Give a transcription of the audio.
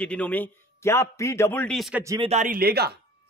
दिनों में क्या PWD इसका जिम्मेदारी लेगा?